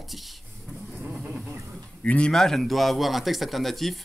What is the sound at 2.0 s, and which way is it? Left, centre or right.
Speech, centre.